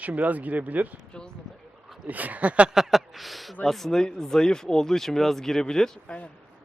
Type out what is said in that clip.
Için biraz girebilir. Cılızlı. Aslında zayıf olduğu için biraz girebilir. Aynen.